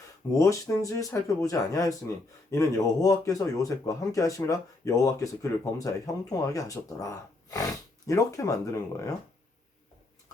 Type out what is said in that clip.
무엇이든지 살펴보지 아니하였으니 이는 여호와께서 요셉과 함께 하심이라. 여호와께서 그를 범사에 형통하게 하셨더라. 이렇게 만드는 거예요.